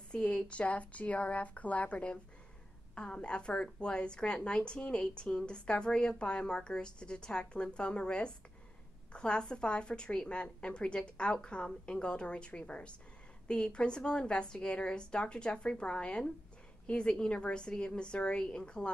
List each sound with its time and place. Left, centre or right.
0.1 s a woman's voice: centre